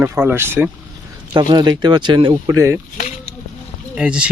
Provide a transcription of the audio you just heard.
ফল আসছে। তো আপনারা দেখতে পাচ্ছেন উপরে এই যে।